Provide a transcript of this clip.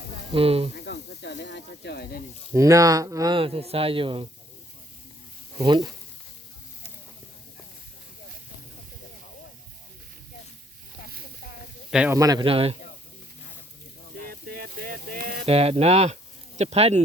อ้ายกล้องสาวจ่อยหรืออ้ายสาวจ่อยได้นี่ น่า เออ สงสัยอยู่ หุ่น แดดออกมาแล้วพี่น้องเอ้ย แดดนะ จะพัน